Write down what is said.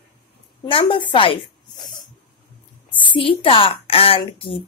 Number 5. Sita and Gita.